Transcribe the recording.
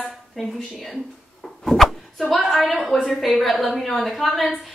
Thank you, Shein. So what item was your favorite? Let me know in the comments.